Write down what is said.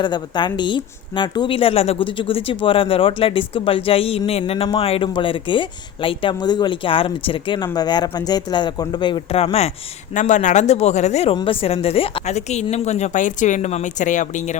தாண்டி நான் டூ வீலரில் அந்த குதிச்சு குதிச்சு போகிற அந்த ரோட்டில் டிஸ்க்கு பல்ஜாகி இன்னும் என்னென்னமோ ஆகிடும் போல இருக்குது. லைட்டாக முதுகு வலிக்க ஆரம்பிச்சிருக்கு. நம்ம வேறு பஞ்சாயத்தில் அதை கொண்டு போய் விட்டுறாமல் நம்ம நடந்து போகிறது ரொம்ப சிறந்தது. அதுக்கு இன்னும் கொஞ்சம் பயிற்சி வேண்டும் அமைச்சரே அப்படிங்கிற.